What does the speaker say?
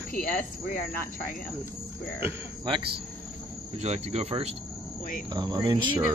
P.S. We are not trying out square. Lex, would you like to go first? Wait. I mean, sure.